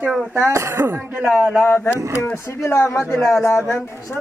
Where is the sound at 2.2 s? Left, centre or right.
Left.